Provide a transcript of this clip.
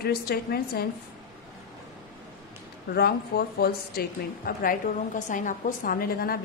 True statements and wrong for false statement. अब right और wrong का साइन आपको सामने लगाना।